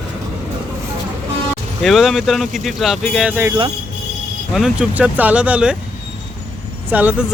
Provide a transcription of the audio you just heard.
हे बघा मित्रांनो, किती ट्रॅफिक आहे या साईडला, म्हणून चुपचाप चालत आलोय, चालतच.